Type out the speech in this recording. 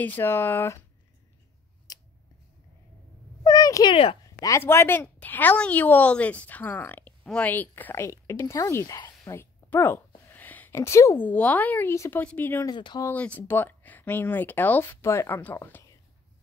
We're not in Canada. That's what I've been telling you all this time. Like, I've been telling you that. Like, bro. And two, why are you supposed to be known as the tallest, but, I mean, like, elf, but I'm taller than you?